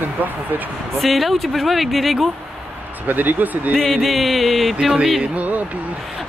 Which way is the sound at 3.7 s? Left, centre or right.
Centre.